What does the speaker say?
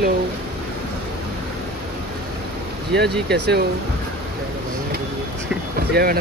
Hello जिया जी, कैसे हो? जिया madam.